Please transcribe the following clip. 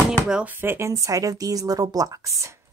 will fit inside of these little blocks.